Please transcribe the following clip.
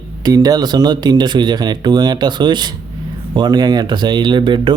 তিনটা জন্য তিনটা সুইচ এখানে, 2 গ্যাং একটা সুইচ, 1 গ্যাং একটা সুইচ। এই বেডরুম।